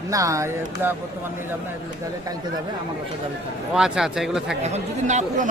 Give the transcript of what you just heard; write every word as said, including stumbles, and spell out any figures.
না, এগুলা বর্তমান নিয়ে যাবে না, এগুলো তাহলে কালকে যাবে, আমার বাসা যাবে। ও আচ্ছা আচ্ছা, এগুলো থাকবে। এখন যদি না পূরণ।